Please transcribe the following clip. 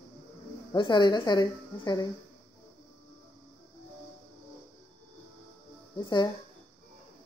Lái xe đi, lái xe đi, lái xe đi. Lái xe.